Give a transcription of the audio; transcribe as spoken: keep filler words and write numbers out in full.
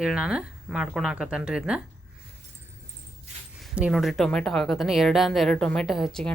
ಹೇಳಿ ನಾನು ಮಾಡ್ಕೊಂಡು ಹಾಕತ್ತೇನೆ ರೀ ಇದನ್ನ. ಈಗ ನೋಡಿರಿ, ಟೊಮೆಟೊ ಹಾಕತ್ತೇನೆ. ಎರಡು ಅಂದ್ರೆ ಎರಡು ಟೊಮೆಟೊ ಹೆಚ್ಚಿಗೆ.